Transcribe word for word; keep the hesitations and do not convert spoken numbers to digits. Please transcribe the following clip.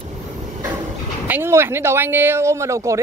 Anh cứ ngồi hẳn lên đầu anh đi, ôm vào đầu cột đi.